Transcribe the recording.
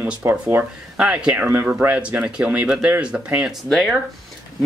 Was part 4. I can't remember. Brad's gonna kill me, but there's the pants there.